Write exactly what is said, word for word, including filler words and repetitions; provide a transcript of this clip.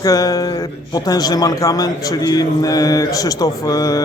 Potężny mankament, czyli e, Krzysztof.